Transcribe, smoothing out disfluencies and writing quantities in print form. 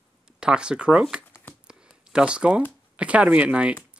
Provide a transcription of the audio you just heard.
Toxicroak, Duskull, Academy at Night,